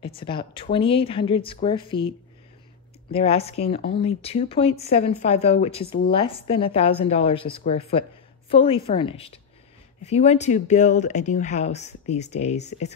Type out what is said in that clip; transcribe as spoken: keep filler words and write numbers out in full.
It's about twenty-eight hundred square feet. They're asking only two point seven five oh, which is less than a thousand dollars a square foot, fully furnished. If you want to build a new house these days, it's